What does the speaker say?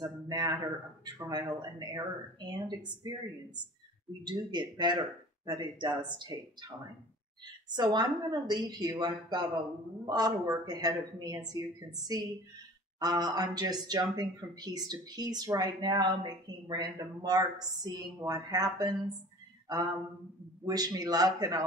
A matter of trial and error and experience. We do get better, but it does take time. So I'm going to leave you. I've got a lot of work ahead of me, as you can see. I'm just jumping from piece to piece right now, making random marks, seeing what happens. Wish me luck, and I'll